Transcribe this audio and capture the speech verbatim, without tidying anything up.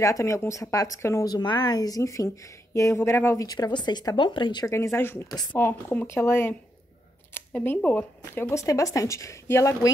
Também alguns sapatos que eu não uso mais, enfim. E aí eu vou gravar o vídeo pra vocês, tá bom? Pra gente organizar juntas. Ó, como que ela é. É bem boa. Eu gostei bastante. E ela aguenta.